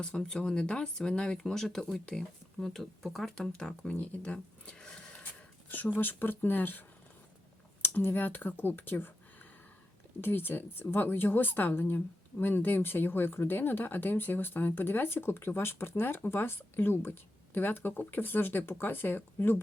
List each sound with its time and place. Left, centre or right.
0.0 s speech: centre
3.9 s a sound: left
6.0 s speech: left